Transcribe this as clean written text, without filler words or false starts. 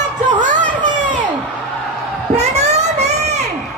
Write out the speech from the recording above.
जोहार है, प्रणाम है।